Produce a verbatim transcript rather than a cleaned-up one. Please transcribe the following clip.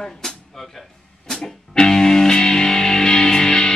Okay.